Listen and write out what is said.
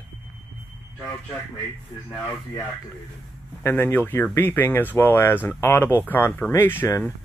Child Checkmate is now deactivated. And then you'll hear beeping as well as an audible confirmation.